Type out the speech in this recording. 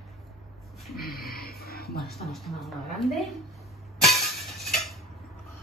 Bueno, esta no está nada grande.